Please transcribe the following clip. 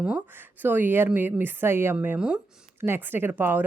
So ఈ year miss అయ్యాం మేము. నెక్స్ట్ ఇక్కడ పావురాలు.